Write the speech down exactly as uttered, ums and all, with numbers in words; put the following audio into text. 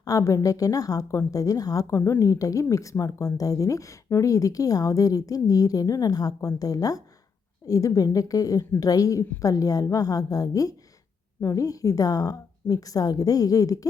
ಆ ಬೆಂಡೆಕಾಯಿನ ಹಾಕ್ಕೊತಾ ಇದ್ದೀನಿ. ಹಾಕ್ಕೊಂಡು ನೀಟಾಗಿ ಮಿಕ್ಸ್ ಮಾಡ್ಕೊತಾ ಇದ್ದೀನಿ. ನೋಡಿ, ಇದಕ್ಕೆ ಯಾವುದೇ ರೀತಿ ನೀರೇನು ನಾನು ಹಾಕ್ಕೊತಾ ಇಲ್ಲ. ಇದು ಬೆಂಡೆಕಾಯಿ ಡ್ರೈ ಪಲ್ಯ ಅಲ್ವಾ, ಹಾಗಾಗಿ ನೋಡಿ ಇದು ಮಿಕ್ಸ್ ಆಗಿದೆ. ಈಗ ಇದಕ್ಕೆ.